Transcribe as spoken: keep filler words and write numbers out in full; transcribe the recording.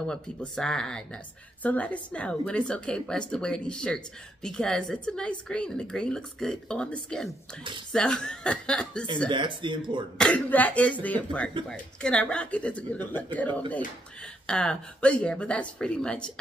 Want people side-eyeing us. So let us know when it's okay for us to wear these shirts, because it's a nice green and the green looks good on the skin. So, so And that's the important part. That is the important part. Can I rock it? Is it gonna look good on me? Uh, but yeah, but that's pretty much.